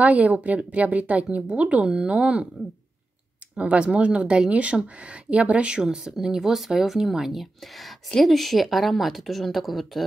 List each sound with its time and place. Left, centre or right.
0.0 s speech: centre
3.5 s speech: centre